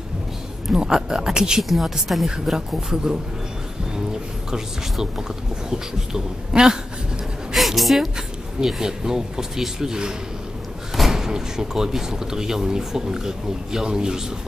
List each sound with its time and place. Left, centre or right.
0.7 s speech: centre
1.6 s a woman's voice: centre
5.7 s speech: centre
7.5 s a woman's voice: centre
8.5 s a man's voice: centre